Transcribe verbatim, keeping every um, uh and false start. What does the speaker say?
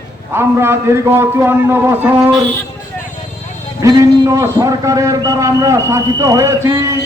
আমরা দীর্ঘ চুয়ান্ন বছর বিভিন্ন সরকারের দ্বারা আমরা শাসিত হয়েছি।